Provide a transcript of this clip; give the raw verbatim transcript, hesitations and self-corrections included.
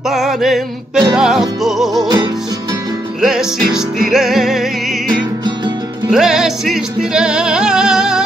En pedazos, resistiré, resistiré.